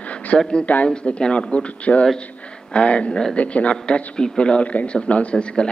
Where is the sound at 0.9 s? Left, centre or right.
Centre.